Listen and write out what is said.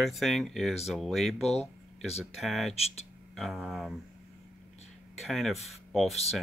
Other thing is the label is attached kind of off.